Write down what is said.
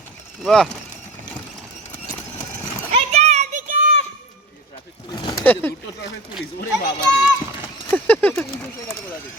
বাহ। দুটো traffic police, ওরে বাবা রে।